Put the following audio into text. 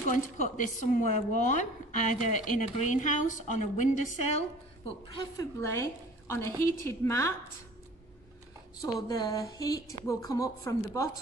I'm going to put this somewhere warm, either in a greenhouse, on a windowsill, but preferably on a heated mat, so the heat will come up from the bottom.